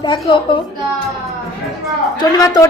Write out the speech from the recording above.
দেখো চন্ডিমা, তোর।